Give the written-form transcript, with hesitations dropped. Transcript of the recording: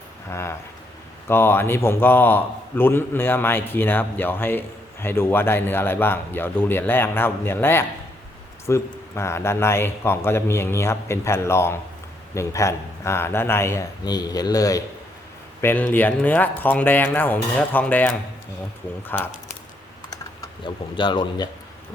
ก็อันนี้ผมก็ลุ้นเนื้อมาอีกทีนะครับ เดี๋ยวให้ดูว่าได้เนื้ออะไรบ้าง เดี๋ยวดูเหรียญแรกนะครับ เหรียญแรก ฟึบมาด้านในกล่องก็จะมีอย่างนี้ครับ เป็นแผ่นรองหนึ่งแผ่นด้านในนี่เห็นเลย เป็นเหรียญเนื้อทองแดงนะผมเนื้อทองแดงโอ้ถุงขาด เดี๋ยวผมจะลนเนี่ย